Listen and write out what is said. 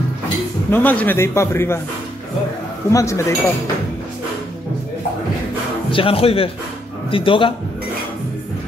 Nou maak jy met die pap, Riva. Hoe maak jy met die pap? Jy gaan gooi weg. Die dogga.